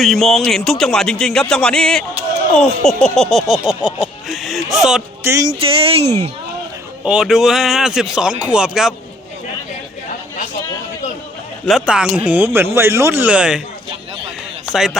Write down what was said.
มองเห็นทุกจังหวะจริง ๆ ครับ จังหวะนี้ โอ้โห สดจริง ๆ โอ้ดูฮะ52 ขวบครับ แล้วต่างหูเหมือนวัยรุ่นเลย ใส่